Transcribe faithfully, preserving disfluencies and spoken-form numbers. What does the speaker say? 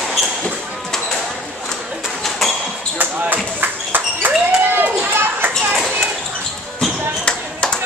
Nice.